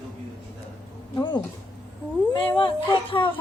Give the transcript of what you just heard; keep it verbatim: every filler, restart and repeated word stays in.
โอ้แม่ว่าแค่ข้าว